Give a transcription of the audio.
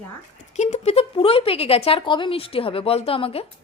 কিন্তু তো পুরোই পেকে গেছে, আর কবে মিষ্টি হবে বলতো আমাকে?